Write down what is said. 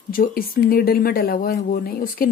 जो इस नीडल में डला हुआ है वो नहीं, उसके।